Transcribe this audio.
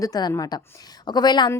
అందుతుంది అనమాట. ఒకవేళ.